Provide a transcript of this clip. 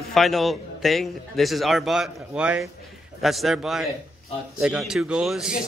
Final thing, this is our bot, Y. That's their bot. They got 2 goals.